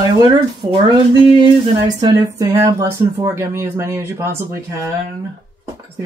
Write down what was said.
I ordered 4 of these, and I said if they have less than 4, get me as many as you possibly can, because they